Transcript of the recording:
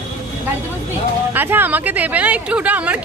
আচ্ছা আমাকে দেবে না একটু? ওটা আমার।